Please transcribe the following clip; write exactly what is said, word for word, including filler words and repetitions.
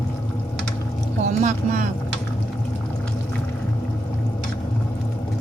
หอมมากๆ